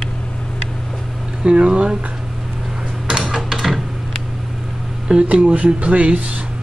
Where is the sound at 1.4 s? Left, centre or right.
Right.